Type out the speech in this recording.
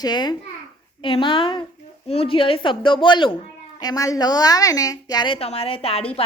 છે. એમાં હું જે શબ્દો બોલું એમાં લ આવે ને ત્યારે તમારે તાળી.